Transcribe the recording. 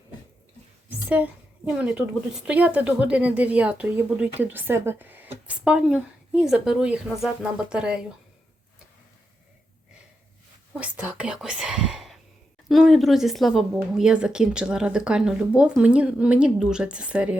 Все. І вони тут будуть стояти до години 9. Я буду йти до себе в спальню і заберу їх назад на батарею. Ось так якось. Ну і, друзі, слава Богу, я закінчила "Радикальну любов". Мені дуже ця серія.